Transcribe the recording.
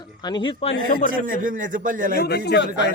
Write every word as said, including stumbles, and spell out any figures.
आणि हीच पाणी शंभर टक्के. चिमण्या बिमण्याचं पल्ल्याला आहे, दुसरं काय.